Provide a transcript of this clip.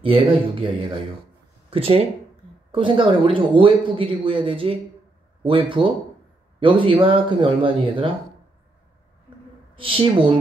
얘가 6이야, 얘가 6. 그치? 그럼 생각을 해. 우리 지금 OF 길이 구해야 되지? OF. 여기서 이만큼이 얼마니, 얘들아? 15.